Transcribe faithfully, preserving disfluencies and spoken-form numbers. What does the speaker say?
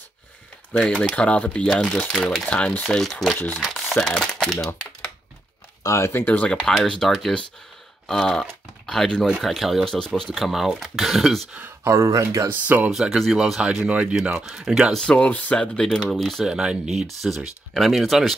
They, they cut off at the end just for like time's sake, which is sad, you know. Uh, I think there's like a Pyrus Darkus, uh, Hydranoid Krakelios that was supposed to come out because Haruhen got so upset because he loves Hydranoid, you know, and got so upset that they didn't release it, and I need scissors. And I mean, it's understandable.